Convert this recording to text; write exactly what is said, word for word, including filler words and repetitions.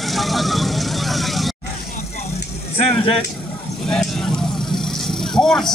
Tsirje. Pur.